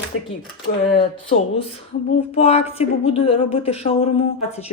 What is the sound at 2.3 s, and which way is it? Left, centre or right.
Speech, centre.